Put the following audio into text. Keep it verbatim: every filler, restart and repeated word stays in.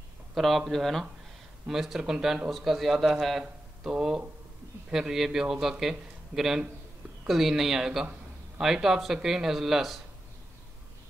Crop जो है ना, मॉइस्चर कंटेंट उसका ज़्यादा है, तो फिर ये भी होगा कि ग्रेन क्लीन नहीं आएगा। Height of screen is less।